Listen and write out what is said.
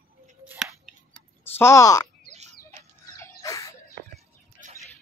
Shot.